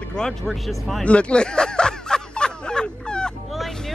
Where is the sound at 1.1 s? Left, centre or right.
Left.